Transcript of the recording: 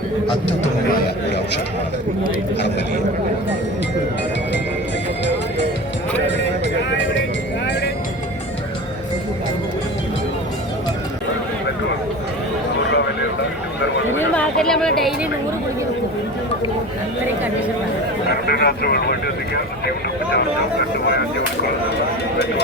അത്യുത്തമമായ ഒരു ഔഷധമാണ് ഹർബലിയ. ഈ മാർക്കറ്റിൽ നമ്മൾ ഡെയിലി 100 ഗുളിക വിൽക്കും. അത്രയും കണ്ടീഷൻ. രാത്രി വെള്ളവണ്ടി എത്തിക്കാൻ.